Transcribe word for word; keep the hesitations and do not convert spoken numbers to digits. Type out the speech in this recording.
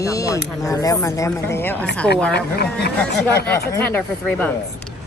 มาแล้วมาแล้วมาแล้วอาหาร Four. She got an extra tender for three bucks.